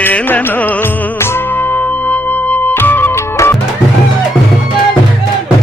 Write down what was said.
ఏలనో.